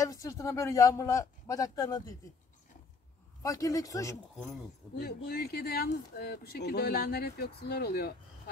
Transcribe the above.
Sırtına böyle yağmurla bacaklarına dedi. Fakirlik suç mu? Bu ülkede yalnız bu şekilde ölenler hep yoksullar oluyor.